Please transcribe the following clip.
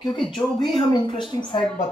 क्योंकि जो भी हम इंटरेस्टिंग फैक्ट।